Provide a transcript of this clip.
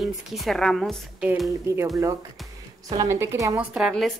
Cerramos el videoblog. Solamente quería mostrarles.